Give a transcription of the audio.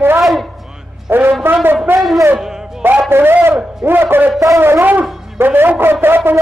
Que hay en los mandos medios para poder ir a conectar la luz, donde un contrato ya.